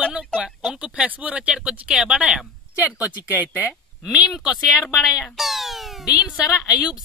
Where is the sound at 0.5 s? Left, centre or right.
Centre.